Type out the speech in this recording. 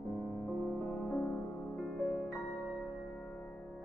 (no speech)